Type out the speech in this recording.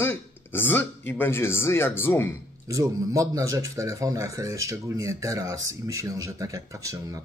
Z i będzie Z jak zoom. Zoom, modna rzecz w telefonach, szczególnie teraz i myślę, że tak jak patrzę na